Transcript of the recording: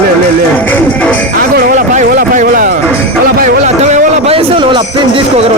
લે લે લે, આગળ ઓલા ભાઈ, ઓલા ભાઈ, ઓલા ભાઈ, ઓલા તમે ઓલા ભાઈ છો ને, ઓલા પ્રેમ ડિસ્કો કરો.